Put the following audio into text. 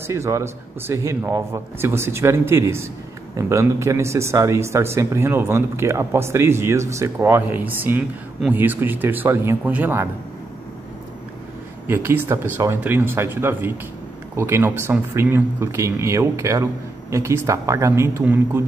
6 horas você renova se você tiver interesse. Lembrando que é necessário estar sempre renovando, porque após 3 dias você corre aí sim um risco de ter sua linha congelada. E aqui está, pessoal, entrei no site da Veikk, coloquei na opção Freemium, cliquei em Eu Quero, e aqui está, pagamento único.